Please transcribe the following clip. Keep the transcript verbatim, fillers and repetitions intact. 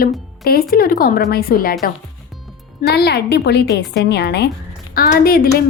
ടേസ്റ്റിലൊരു കോംപ്രമൈസും ഇല്ല കേട്ടോ. നല്ല അടിപൊളി ടേസ്റ്റ് തന്നെയാണേ. ആദ്യം ഇതിലെ.